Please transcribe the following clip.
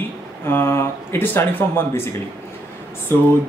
It is starting from 1 basically. So